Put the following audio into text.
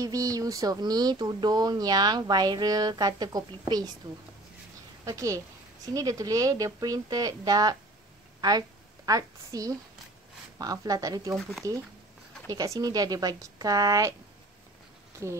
Vivy Yusof ni tudung yang viral kata copy paste tu. Okay, sini dia tulis the printed dark artsy. Maaflah tak ada orang putih. Okay, kat sini dia ada bagi kad. Okay.